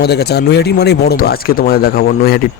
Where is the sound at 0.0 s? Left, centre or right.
Left.